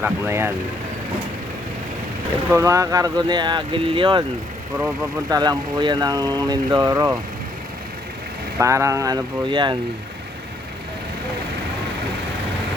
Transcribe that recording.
Truck na yan. Ito po mga kargo ni Aguilion. Puro papunta lang po yan ng Mindoro. Parang ano po yan.